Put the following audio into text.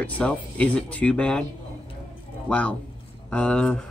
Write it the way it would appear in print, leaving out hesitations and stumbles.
Itself isn't too bad. Wow.